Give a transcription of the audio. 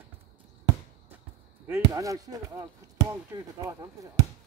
내일 안양시, 동안구청에서 나와서 할 거야.